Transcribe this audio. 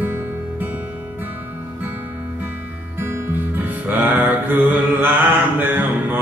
If I could line them